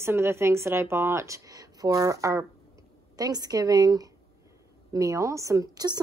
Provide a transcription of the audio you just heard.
Some of the things that I bought for our Thanksgiving meal, just some